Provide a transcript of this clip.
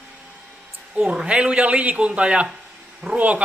Urheilu ja liikunta ja ruoka.